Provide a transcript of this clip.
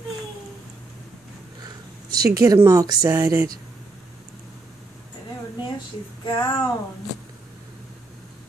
She get them all excited. I know, now she's gone.